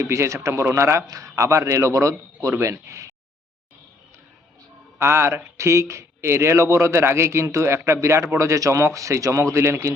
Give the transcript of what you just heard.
20শে September ওনারা আবার rail অবরোধ করবেন। আর ঠিক এই রেল অবরোধের আগে কিন্তু একটা বিরাট বড় যে চমক, সেই চমক দিলেন কিন্তু।